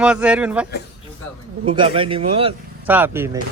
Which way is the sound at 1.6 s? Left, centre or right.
Centre.